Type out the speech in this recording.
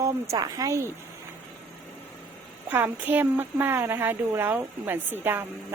มจะให้ ความเข้มมากๆนะคะ ดูแล้วเหมือนสีดำ